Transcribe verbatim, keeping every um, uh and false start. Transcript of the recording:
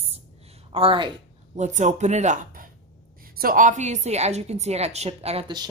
All right, let's open it up. So obviously, as you can see, I got shipped. I got the ship.